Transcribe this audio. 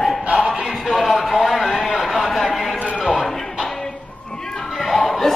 Alpha team still in auditorium and any other contact units in the building. This